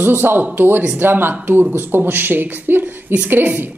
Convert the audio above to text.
Os autores dramaturgos como Shakespeare escreviam.